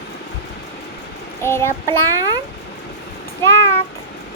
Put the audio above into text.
Aeroplane, truck.